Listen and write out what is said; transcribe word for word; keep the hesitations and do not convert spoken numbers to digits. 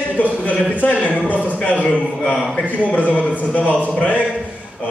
Не то чтобы даже официальная, мы просто скажем, каким образом этот создавался проект.